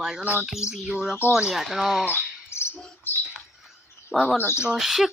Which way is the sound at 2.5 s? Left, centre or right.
Left.